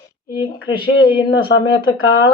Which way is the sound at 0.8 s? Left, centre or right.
Left.